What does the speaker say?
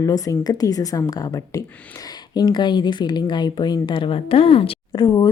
Sync తీసేసాం కాబట్టి. ఇంకా ఇది ఫిల్లింగ్ అయిపోయిన తర్వాత రోజు.